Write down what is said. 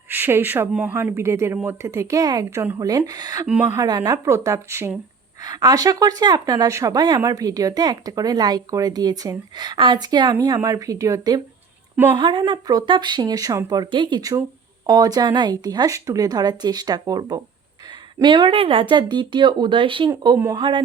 সেই সব মহান বীরেদের মধ্যে থেকে একজন হলেন মহারানা প্রতাপ সিং। আশা করছি আপনারা সবাই আমার ভিডিওতে একটা করে লাইক করে দিয়েছেন। আজকে আমি আমার ভিডিওতে মহারানা প্রতাপ সিংয়ের সম্পর্কে কিছু অজানা ইতিহাস তুলে ধরার চেষ্টা করব। মেওয়ারের রাজা দ্বিতীয় উদয় সিং ও মহারানী।